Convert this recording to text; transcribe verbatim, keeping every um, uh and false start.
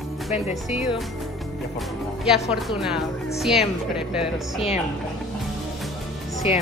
Bendecido. Y afortunado. Y afortunado. Siempre, Pedro, siempre. Siempre.